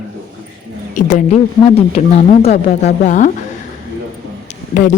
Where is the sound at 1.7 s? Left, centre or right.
Left.